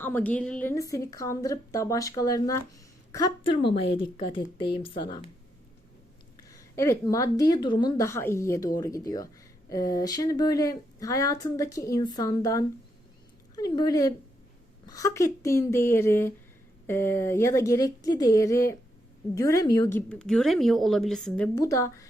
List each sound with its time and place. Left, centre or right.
0.0 s a woman's voice: centre
6.5 s a woman's voice: centre